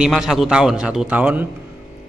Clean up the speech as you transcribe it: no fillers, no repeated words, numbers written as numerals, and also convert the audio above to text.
Minimal satu tahun, satu tahun.